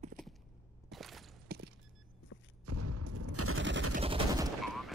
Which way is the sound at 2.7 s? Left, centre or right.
Right.